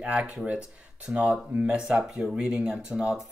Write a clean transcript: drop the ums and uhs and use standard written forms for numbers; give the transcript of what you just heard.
Accurate to not mess up your reading and to not